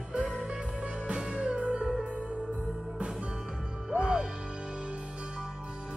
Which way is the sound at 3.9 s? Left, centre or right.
Centre.